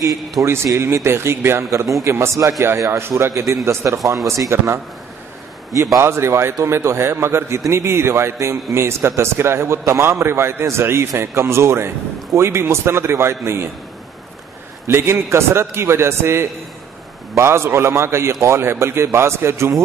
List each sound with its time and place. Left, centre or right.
0.4 s a man's voice: right
5.9 s a man's voice: right
14.9 s a man's voice: right